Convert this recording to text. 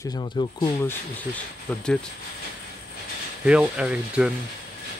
En wat heel cool is, is dus dat dit heel erg dun.